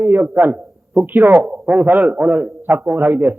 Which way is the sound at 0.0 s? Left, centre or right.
Right.